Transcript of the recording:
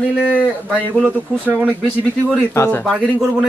নিলে ভাই এগুলো তো খুচরা অনেক বেশি বিক্রি করি, তো বার্গেনিং করবো না।